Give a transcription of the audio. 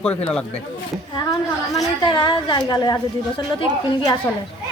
করে ফেলা লাগবে। এখন মানে তারা জায়গা লয় আজ 2 বছর লতি কিনে গিয়ে আসলে।